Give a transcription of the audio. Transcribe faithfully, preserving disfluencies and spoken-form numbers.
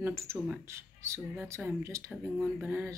Not too much. So that's why I'm just having one banana.